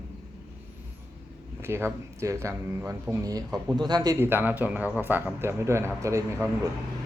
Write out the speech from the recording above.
โอเคครับ เจอกันวันพรุ่งนี้ ขอบคุณทุกท่านที่ติดตามรับชมนะครับ ก็ฝากคำเตือนไว้ด้วยนะครับ ตัวเลขมีข้อมีหลุด